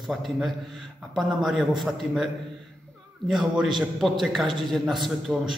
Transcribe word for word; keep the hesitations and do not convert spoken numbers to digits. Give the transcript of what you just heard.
Fatime. A Panna Mária vo Fatime nehovorí, že poďte každý deň na svätú omšu.